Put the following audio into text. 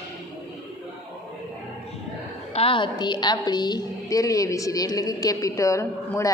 આ હતી આપણી પહેલી એબીસીડી, એટલે કે કેપિટલ મૂળા.